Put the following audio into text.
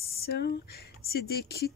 C'est des kits.